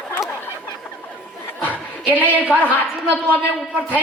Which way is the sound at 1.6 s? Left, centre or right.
Left.